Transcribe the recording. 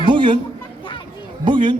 Bugün.